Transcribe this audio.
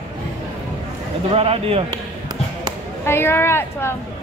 Had the right idea. Hey, you're all right, 12.